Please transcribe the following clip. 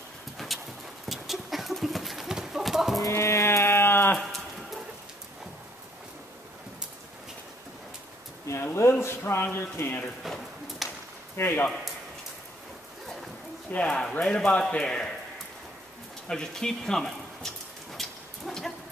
Yeah. Yeah, a little stronger canter. There you go. Yeah, right about there. Now just keep coming.